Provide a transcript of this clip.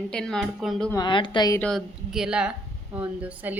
Maintain ಮಾಡಿಕೊಂಡು ಮಾಡ್ತಾ ಇರೋರಿಗೆಲ್ಲ ಒಂದು.